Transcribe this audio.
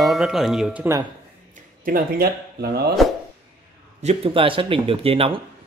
Có rất là nhiều chức năng. Chức năng thứ nhất là nó giúp chúng ta xác định được dây nóng.